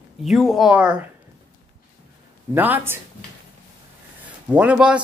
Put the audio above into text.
You are not one of us.